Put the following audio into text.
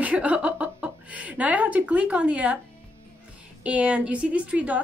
Now you have to click on the app, and you see these three dots.